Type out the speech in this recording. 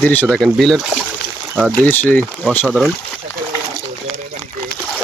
দৃশ্য দেখেন, বিলের দৃশ্যই অসাধারণ।